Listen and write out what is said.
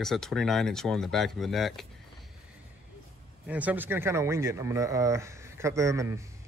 It's a 29-inch one in the back of the neck. And so I'm just gonna kind of wing it. I'm gonna cut them and